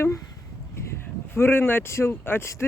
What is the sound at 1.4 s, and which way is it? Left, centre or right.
Speech, left.